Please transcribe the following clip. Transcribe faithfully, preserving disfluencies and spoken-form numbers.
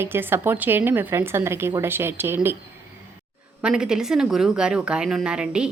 Like చేసి support చేయండి. మీ friends అందరికీ కూడా షేర్ చేయండి. మనకు తెలిసిన గురువు గారు ఒక ఆయన ఉన్నారండి.